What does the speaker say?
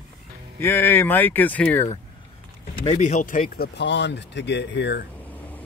Yay, Mike is here. Maybe he'll take the pond to get here.